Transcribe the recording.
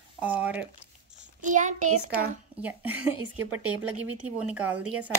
और यहाँ टेप इसके ऊपर टेप लगी हुई थी, वो निकाल दिया।